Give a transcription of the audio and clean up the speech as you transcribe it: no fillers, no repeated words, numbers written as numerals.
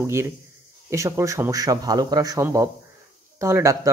রোগীর এ সকল সমস্যা ভালো করা সম্ভব, তাহলে ডাক্তার।